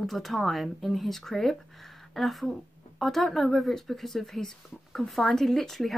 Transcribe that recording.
the time in his crib. And I thought, I don't know whether it's because of he's confined. He literally